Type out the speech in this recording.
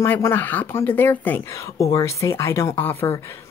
Might want to hop onto their thing, or say I don't offer